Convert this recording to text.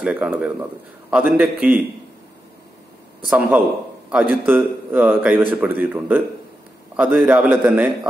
ലേക്കാണ് വരുന്നത്. അതിന്റെ കീ സംഭവം അജിത്ത് കൈവശപ്പെടുത്തിയിട്ടുണ്ട്. അത് രാവിലെ തന്നെ.